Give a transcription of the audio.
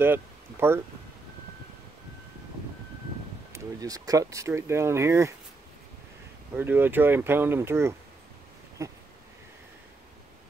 That part? Do I just cut straight down here? Or do I try and pound them through?